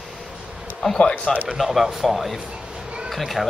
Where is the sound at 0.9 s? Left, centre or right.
Left.